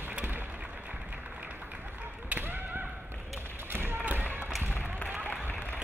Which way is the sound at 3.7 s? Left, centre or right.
Right.